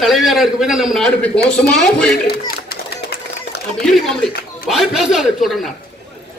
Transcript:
தலைவரா இருக்க போய் நம்ம நாடு இப்படி மோசமா போயிட்டு இருக்கு. அப்படி இருக்கு. அப்படி வாய் பேசாத சொல்றேன் நான்.